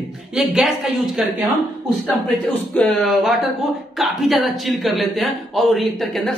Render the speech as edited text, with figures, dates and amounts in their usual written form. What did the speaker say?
ये गैस का यूज करके हम उस टेम्परेचर, उस वाटर को काफी ज्यादा चिल कर लेते हैं और वो रिएक्टर के अंदर।